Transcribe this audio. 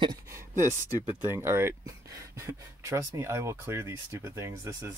This stupid thing. All right. Trust me, I will clear these stupid things. This is